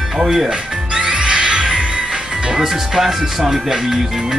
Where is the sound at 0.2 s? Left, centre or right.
Centre.